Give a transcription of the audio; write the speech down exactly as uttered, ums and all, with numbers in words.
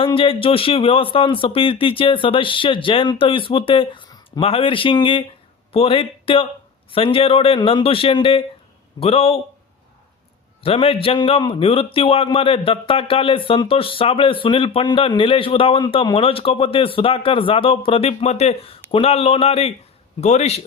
संजय जोशी, व्यवस्थापन समितीचे सदस्य जयंत विस्पुते, महावीर शिंगी, पौरोहित्य संजय रोडे, नंदू शेंडे, गुरव रमेश जंगम, निवृत्ती वाघमारे, दत्ता काले, संतोष साबळे, सुनील फंड, निलेश उदावंत, मनोज कोपते, सुधाकर जाधव, प्रदीप मते, कुणाल लोणारी, गौरीश.